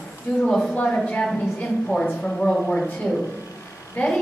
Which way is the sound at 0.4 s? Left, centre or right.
Centre.